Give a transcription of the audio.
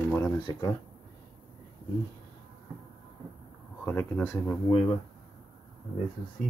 Demorando en secar. Y ojalá que no se me mueva. A veces sí.